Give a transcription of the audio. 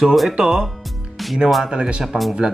So ito, ginawa talaga siya pang vlog.